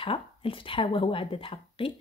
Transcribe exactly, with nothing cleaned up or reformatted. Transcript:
الفتحة وهو عدد حقيقي.